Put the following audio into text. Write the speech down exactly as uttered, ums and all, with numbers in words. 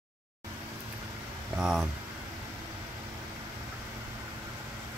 Um,